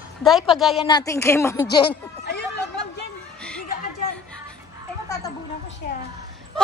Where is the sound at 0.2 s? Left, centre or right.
Centre.